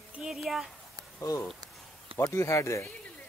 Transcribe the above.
Bacteria. Oh, what you had there?